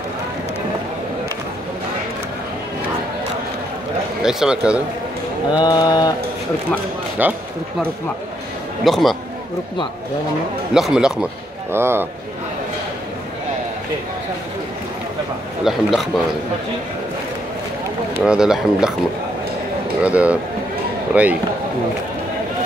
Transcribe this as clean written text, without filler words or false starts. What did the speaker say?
اي سمك هذا؟ ركمة. ها؟ ركمة ركمة. لخمة. ركمة. لخمة لخمة. لحم لخمة هذا. هذا لحم لخمة. هذا ري.